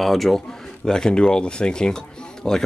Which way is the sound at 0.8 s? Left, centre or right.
Centre.